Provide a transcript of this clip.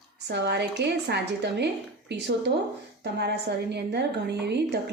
સવારે કે સાંજે તમે પીશો તો તમારા શરીરની અંદર ઘણી એવી તકલીફ.